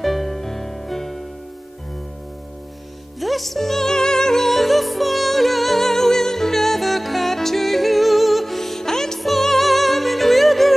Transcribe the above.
The snare of the fowler will never capture you, and famine will.